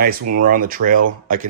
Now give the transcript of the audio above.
Nice when we're on the trail, I can